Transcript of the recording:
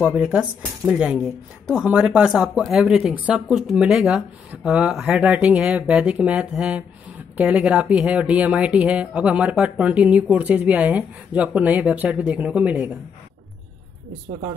Abacus मिल जाएंगे। तो हमारे पास आपको एवरीथिंग सब कुछ मिलेगा। हैंड राइटिंग है, वैदिक मैथ है, कैलीग्राफी है और DMIT है। अब हमारे पास 20 न्यू कोर्सेज भी आए हैं जो आपको नए वेबसाइट पे देखने को मिलेगा। इस प्रकार।